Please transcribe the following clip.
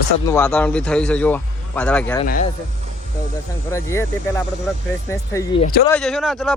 વરસાદનું વાતાવરણ બી થયું છે, જો વાદળા ઘેરા આવ્યા છે, તો દર્શન કરવા જઈએ તે પહેલાં આપણે થોડાક ફ્રેશનેસ થઈ જઈએ. ચલો જઈશું ને, ચલો.